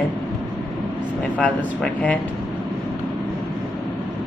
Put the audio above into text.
It's my father's racket.